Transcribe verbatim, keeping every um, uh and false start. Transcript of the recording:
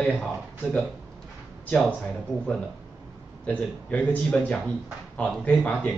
备好这个教材的部分了，在这里有一个基本讲义，好，你可以把它点。